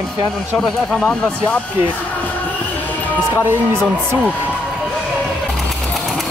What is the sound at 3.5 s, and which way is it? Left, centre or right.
Speech, right.